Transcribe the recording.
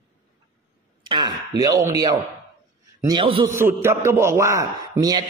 เหลือองค์เดียว เหนียวสุดๆครับก็บอกว่าเมีย